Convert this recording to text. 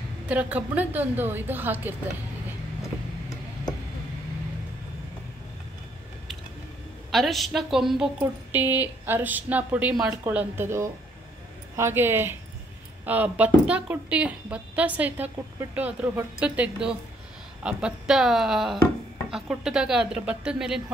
ಈ ಥರ ಕಬ್ಬಣದ್ದೊಂದು ಇದು ಹಾಕಿರ್ತಾರೆ ಹೀಗೆ. ಅರಿಶಿನ ಕೊಂಬು ಕುಟ್ಟಿ ಅರಿಶಿನ ಪುಡಿ ಮಾಡ್ಕೊಳ್ಳೋಂಥದ್ದು, ಹಾಗೆ ಭತ್ತ ಕುಟ್ಟಿ ಭತ್ತ ಸಹಿತ ಕುಟ್ಬಿಟ್ಟು ಅದ್ರ ಹೊಟ್ಟು ತೆಗೆದು ಆ ಭತ್ತ ಆ ಕುಟ್ಟಿದಾಗ ಅದ್ರ ಭತ್ತದ ಮೇಲಿನ.